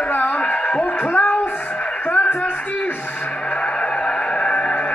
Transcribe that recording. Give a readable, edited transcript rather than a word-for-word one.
Pour Klaus Fantastique.